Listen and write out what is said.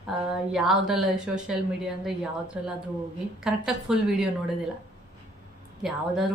ಯಾವುದ್ರಲ್ಲ social media ಅಂದರೆ ಯಾವುದ್ರಲ್ಲಾದರೂ ಹೋಗಿ ಕರೆಕ್ಟಾಗಿ ಫುಲ್ ವೀಡಿಯೋ ನೋಡೋದಿಲ್ಲ. ಯಾವುದಾದ್ರೂ.